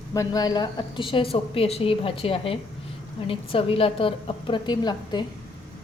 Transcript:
बनवायला अतिशय सोपी अशी ही भाजी आहे आणि चवीला तर अप्रतिम लागते.